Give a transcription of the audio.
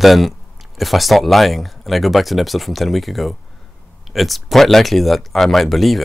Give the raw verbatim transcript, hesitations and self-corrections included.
Then if I start lying and I go back to an episode from ten weeks ago, it's quite likely that I might believe it.